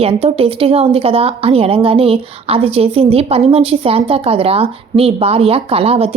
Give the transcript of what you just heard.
ఎంతో టేస్టీగా ఉంది కదా అని అనగానే, అది చేసింది పని మనిషి శాంత కాదురా, నీ భార్య కళావతి.